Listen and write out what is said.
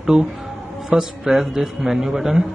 To first press this menu button.